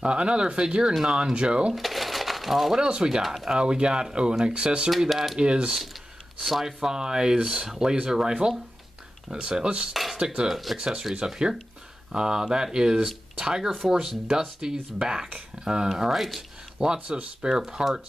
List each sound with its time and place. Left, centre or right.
0.0 s speech: right
1.7 s cash register: centre
2.8 s speech: right
5.1 s speech: centre
5.4 s speech: right
10.5 s speech: centre
10.8 s speech: centre
15.9 s speech: centre
16.7 s speech: centre